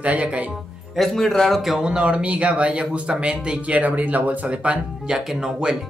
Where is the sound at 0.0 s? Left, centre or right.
Right.